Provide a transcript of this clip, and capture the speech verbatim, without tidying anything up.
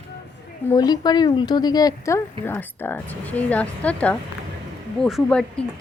মল্লিক বাড়ির উল্টো দিকে একটা রাস্তা আছে, সেই রাস্তাটা বসুবাটি।